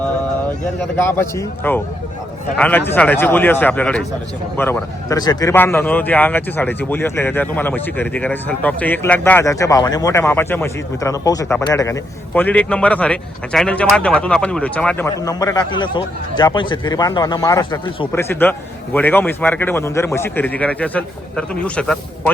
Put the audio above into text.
गेल्या आता गाबाची. हो, अंगाची साड्याची बोली असते आपल्याकडे. साड्याची बोली. बरोबर. तर शेतकरी बांधवांनो, जे अंगाची साड्याची बोली असल्या त्या तुम्हाला म्हशी खरेदी करायची असेल, टॉपच्या 1,10,000च्या भावाने मोठ्या मापाच्या म्हशी मित्रांनो पाहू शकता आपण या ठिकाणी. क्वालिटी एक नंबर असणार आहे. आणि चॅनलच्या माध्यमातून आपण व्हिडिओच्या माध्यमातून नंबर टाकलेला असतो, ज्या आपण शेतकरी बांधवांना महाराष्ट्रातील सुप्रसिद्ध घोडेगाव म्हैस मार्केटमधून जर म्हशी खरेदी करायची असेल तर तुम्ही येऊ शकता.